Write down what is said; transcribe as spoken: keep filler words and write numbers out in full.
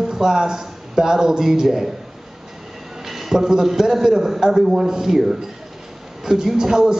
Class battle D J. But for the benefit of everyone here, could you tell us